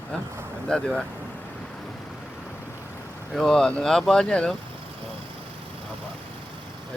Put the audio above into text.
Ha? Ganda, di ba? Ayun, ang haba niya, no? Oh, haba.